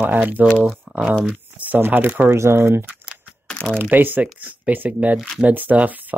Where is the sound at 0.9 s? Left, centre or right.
Right.